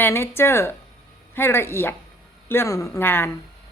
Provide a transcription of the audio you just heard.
Manager ให้ละเอียดเรื่องงาน